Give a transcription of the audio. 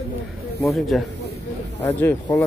Moshincha ajoyib holat.